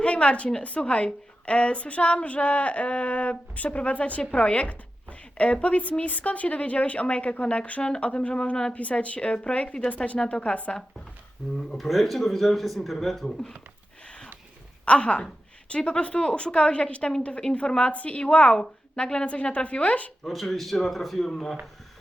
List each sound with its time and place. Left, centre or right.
0.0 s a woman's voice: left
11.9 s speech: centre
14.0 s a sound: left
14.8 s a woman's voice: left
20.2 s speech: centre
21.2 s speech: centre